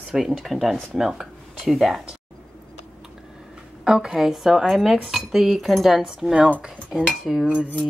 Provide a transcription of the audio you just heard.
Sweetened condensed milk to that. Okay, so I mixed the condensed milk into the